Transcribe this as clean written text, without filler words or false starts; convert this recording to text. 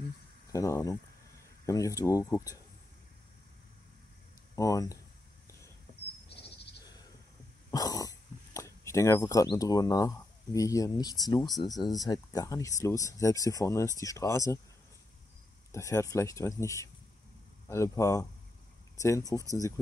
Keine Ahnung. Ich habe nicht auf die Uhr geguckt. Und ich denke einfach gerade nur drüber nach, wie hier nichts los ist. Es ist halt gar nichts los. Selbst hier vorne ist die Straße. Da fährt vielleicht, weiß nicht, alle paar 10, 15 Sekunden.